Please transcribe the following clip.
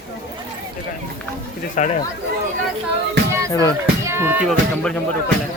ते काय इथे साड्या. हे बघ, कुर्ती बघा, 100-100 रुपयाला आहे.